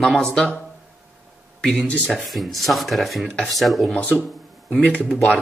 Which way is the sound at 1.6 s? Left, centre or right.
Centre.